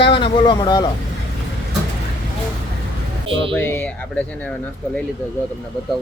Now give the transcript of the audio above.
આવવાના બોલવા મળો, હાલો. તો ભાઈ, આપણે છે ને હવે નાસ્તો લઈ લીધો. જો તમને બતાવું.